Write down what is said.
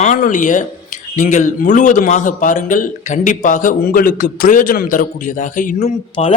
காணொலியை நீங்கள் முழுவதுமாக பாருங்கள். கண்டிப்பாக உங்களுக்கு பிரயோஜனம் தரக்கூடியதாக இன்னும் பல.